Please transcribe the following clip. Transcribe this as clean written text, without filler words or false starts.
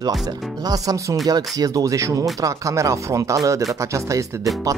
Laser. La Samsung Galaxy S21 Ultra, camera frontală de data aceasta este de